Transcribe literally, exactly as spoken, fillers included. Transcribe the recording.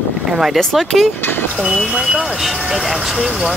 Am I this lucky? Oh my gosh, it actually was.